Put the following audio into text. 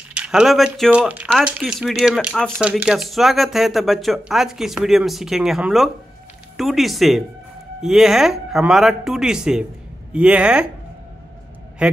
Hello बच्चों, आज की इस वीडियो में आप सभी का स्वागत है। तो बच्चों आज की इस वीडियो में सीखेंगे हम लोग 2D shape. ये है हमारा 2D shape, ये है।